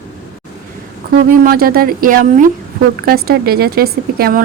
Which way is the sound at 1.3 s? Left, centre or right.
Right.